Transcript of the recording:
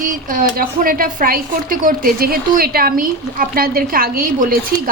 যখন এটা ফ্রাই করতে করতে, যেহেতু এটা আমি আপনাদেরকে আগেই বলেছি।